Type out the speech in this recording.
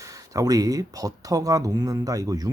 자, 우리 버터가 녹는다. 이거.